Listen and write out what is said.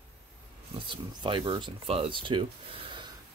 With some fibers and fuzz too.